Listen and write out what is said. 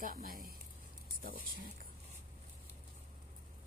Got my, let's double check.